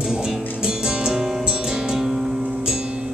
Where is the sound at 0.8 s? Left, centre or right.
Centre.